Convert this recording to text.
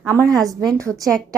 আমার হাজব্যান্ড হচ্ছে একটা